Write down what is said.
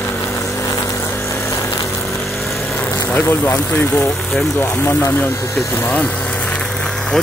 말벌도 안 쏘이고 뱀도 안 만나면 좋겠지만.